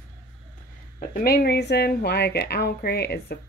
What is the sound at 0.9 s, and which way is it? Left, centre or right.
Speech, left.